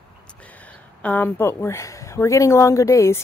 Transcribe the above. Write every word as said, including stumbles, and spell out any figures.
Um, but we're, we're getting longer days.